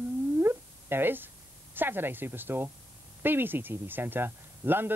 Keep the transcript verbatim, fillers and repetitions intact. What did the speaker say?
There is Saturday Superstore, B B C T V Centre, London.